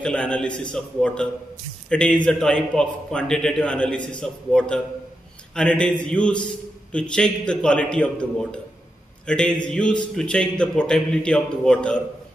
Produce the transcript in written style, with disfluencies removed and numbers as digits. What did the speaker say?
Analysis of water. It is a type of quantitative analysis of water, and it is used to check the quality of the water. It is used to check the potability of the water.